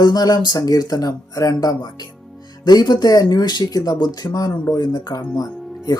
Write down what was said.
14-ാം സങ്കീർത്തനം 2-ാം വാക്യം. ദൈവത്തെ അന്വേഷിക്കുന്ന ബുദ്ധിമാനുണ്ടോ എന്ന് കാണുവാൻ.